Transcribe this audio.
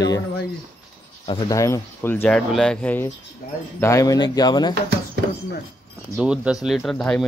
अच्छा 2.5 में full jet black है ये। 2.5 महीने क्या बना? दूध 10 लीटर 2.5 महीने।